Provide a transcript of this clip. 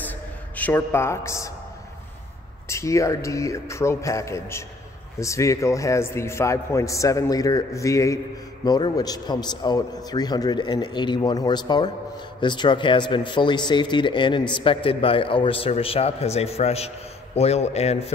Short box TRD Pro Package. This vehicle has the 5.7 liter V8 motor, which pumps out 381 horsepower. This truck has been fully safetied and inspected by our service shop, has a fresh oil and